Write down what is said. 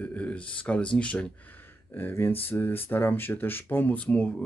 skalę zniszczeń. Więc staram się też pomóc mu.